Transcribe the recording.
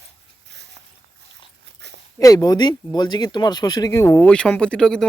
এই বৌদি বলছি কি, তোমার শ্বশুর কি ওই সম্পত্তিটাও কি তোমার?